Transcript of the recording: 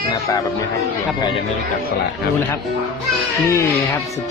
หน้าตาแบบนี้ครับ ครับผม ใครยังไม่รู้จักสละครับ ดูนะครับ นี่ครับสุด